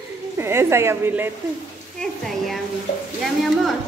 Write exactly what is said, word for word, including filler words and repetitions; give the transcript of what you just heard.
Esa Yamilete. Esa Yami. Ya, mi amor.